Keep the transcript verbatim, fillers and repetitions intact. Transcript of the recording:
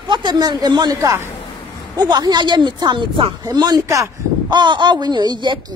Support Monica. Uwa hiya ye mita mita. Monica. Oh, oh, we you yeki.